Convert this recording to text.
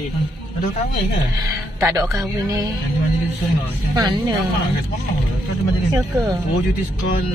Ada kahwin ke? Tak ada kahwin ni. Yang di majlis tengok. Mana? Ke? Ya ke? Oh, cuti sekolah.